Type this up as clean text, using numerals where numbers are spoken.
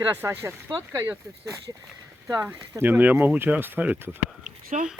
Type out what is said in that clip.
Краса, зараз сфоткаю це все ще. Так, тепер. Не, ну я могу тебя оставить тут. Що?